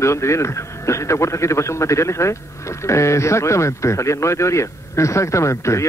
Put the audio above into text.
De dónde vienen. No sé si te acuerdas que te pasé un material esa vez. Exactamente. Salían nueve teorías. Exactamente.